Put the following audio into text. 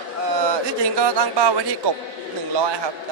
ที่จริงก็ตั้งเป้าไว้ที่กบ 100 ครับ